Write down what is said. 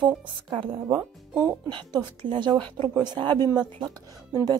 السكر دابا ونحطوه في الثلاجة واحد ربع ساعة بما طلق. من بعد.